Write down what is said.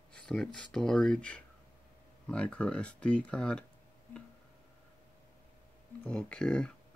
Select storage, micro SD card. Okay.